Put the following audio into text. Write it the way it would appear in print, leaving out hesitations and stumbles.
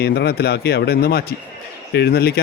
നിയന്ത്രണത്തിലാക്കി അവിടെ നിന്ന് മാറ്റി. എഴുന്നള്ളിക്കാൻ.